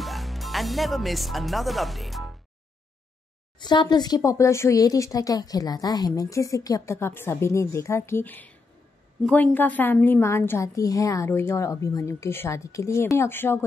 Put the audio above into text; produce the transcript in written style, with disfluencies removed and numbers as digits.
And never miss another update. Star Plus के popular show ये रिश्ता क्या कहलाता है में, जैसे कि अब तक आप सभी ने देखा कि गोइंका फैमिली मान जाती है आरोही और अभिमन्यु की शादी के लिए। अक्षरा।